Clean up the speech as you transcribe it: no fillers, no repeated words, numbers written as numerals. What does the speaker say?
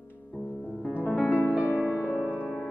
(no speech)